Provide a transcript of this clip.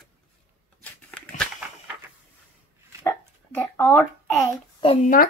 The old egg did not.